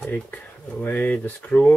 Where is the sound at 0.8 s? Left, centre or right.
Left.